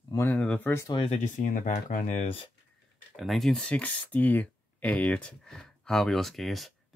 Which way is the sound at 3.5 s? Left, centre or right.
Left.